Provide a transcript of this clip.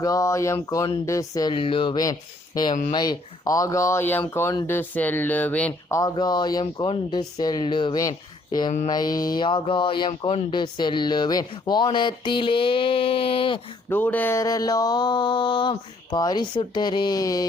ஆகாயம் கொண்டு செல்லுவேன், எம்மை ஆகாயம் கொண்டு செல்லுவேன், ஆகாயம் கொண்டு செல்லுவேன், எம்மை ஆகாயம் கொண்டு செல்லுவேன். வானத்திலே தூதரெல்லாம் பரிசுத்தரே.